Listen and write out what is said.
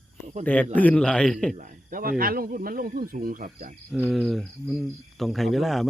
แตกตื่นหลาย แต่ว่าการลงทุนมันลงทุนสูงครับอาจารย์ เออ มันต้องให้เวลา